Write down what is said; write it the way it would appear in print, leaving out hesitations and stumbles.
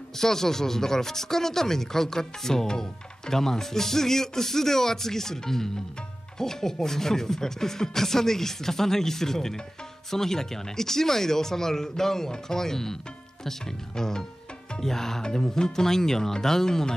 そうそうそうそう。だから2日のために買うかっていうと、そう、我慢する。薄手を厚着する。うんうん。方法になるよね。重ね着する。重ね着するってね。その日だけはね。 1枚で収まるダウンは買わんよ。うん、確かにな。うん。いやー、でもほんとないんだよな。ダウンもな。